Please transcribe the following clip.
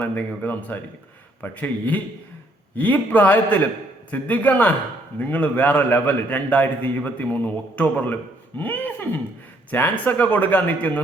എന്തെങ്കിലുമൊക്കെ സംസാരിക്കും. പക്ഷേ ഈ പ്രായത്തിലും സിദ്ദിഖണ്ണ നിങ്ങൾ വേറെ ലെവൽ. 2023 ഒക്ടോബറിലും ചാൻസ് ഒക്കെ കൊടുക്കാൻ നിൽക്കുന്നു.